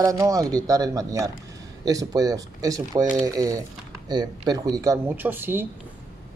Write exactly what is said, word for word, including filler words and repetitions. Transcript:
No agrietar el manillar. Eso puede, eso puede eh, eh, perjudicar mucho si.